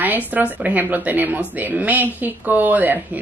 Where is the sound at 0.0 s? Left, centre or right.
Right.